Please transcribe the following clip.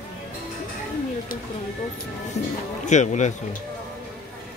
Ay, mira qué frontoso. Qué grueso.